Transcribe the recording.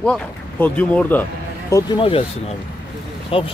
Podyum orada. Podyuma gelsin abi.